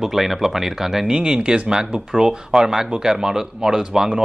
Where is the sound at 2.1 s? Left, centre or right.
Centre.